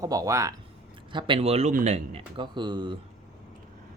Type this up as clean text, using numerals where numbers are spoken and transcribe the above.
ก็บอกว่า ถ้าเป็น volume 1เนี่ยก็คือ